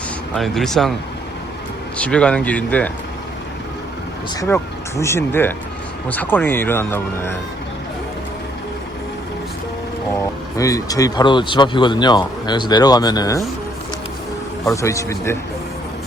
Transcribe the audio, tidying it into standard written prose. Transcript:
아니, 늘상 집에 가는 길인데 새벽 2시인데 뭐 사건이 일어났나 보네. 여기 저희 바로 집 앞이거든요. 여기서 내려가면은 바로 저희 집인데.